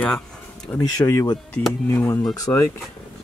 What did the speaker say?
Let me show you what the new one looks like.